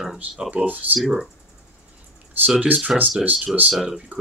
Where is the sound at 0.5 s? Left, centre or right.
Right.